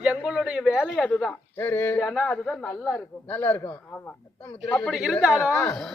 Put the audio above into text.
எங்களுடைய வேலை அதுதான். சரி. ஏன்னா அதுதான் நல்லா இருக்கும். நல்லா இருக்கும். ஆமா. அப்படி இருந்தாலும்.